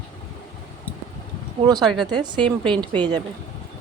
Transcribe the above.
পুরো শাড়িটাতে same print পেয়ে যাবে।